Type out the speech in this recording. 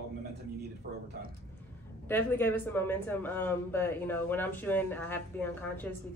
All the momentum you needed for overtime. Definitely gave us some momentum, but you know, when I'm shooting, I have to be unconscious.